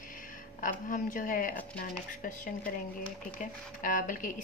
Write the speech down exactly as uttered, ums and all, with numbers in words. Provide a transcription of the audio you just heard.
अब हम जो है अपना नेक्स्ट क्वेश्चन करेंगे, ठीक है, बल्कि।